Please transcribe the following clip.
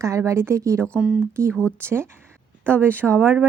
কার বাড়িতে কীরকম কী হচ্ছে। তবে সবার।